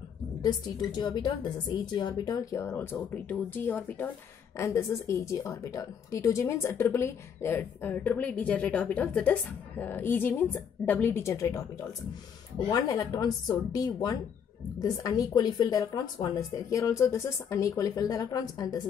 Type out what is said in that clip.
This T2G orbital, this is AG orbital, here also T2G orbital, and this is AG orbital. T2G means triply degenerate orbitals, that is EG means doubly degenerate orbitals. One electron, so D1, this unequally filled electrons, one is there. Here also this is unequally filled electrons and this is